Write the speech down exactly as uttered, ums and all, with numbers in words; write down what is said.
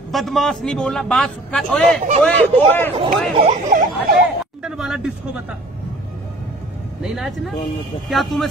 बदमाश नहीं बोलना, बात कर। ओए ओए ओए ओए, अरे लंदन वाला डिस्को बता। नहीं नाचना क्या तुम्हें?